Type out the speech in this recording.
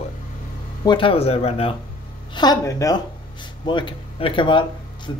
What time is it right now? I don't know. Look, I come out.